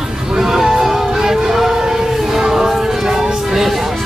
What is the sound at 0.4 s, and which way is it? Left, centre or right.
Music, centre.